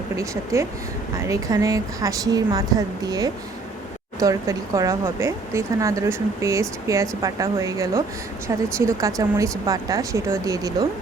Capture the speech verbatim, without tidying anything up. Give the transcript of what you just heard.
তরকারির সাথে। আর এখানে খাসির মাথা দিয়ে তরকারি করা হবে। তো এখানে আদা রসুন পেস্ট, পেঁয়াজ বাটা হয়ে গেল, সাথে ছিল কাঁচামরিচ বাটা, সেটাও দিয়ে দিল।